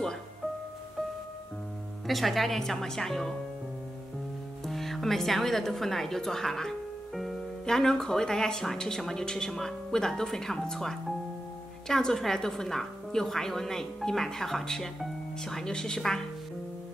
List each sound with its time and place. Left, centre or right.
2.0 s speech: centre
4.6 s a woman's voice: centre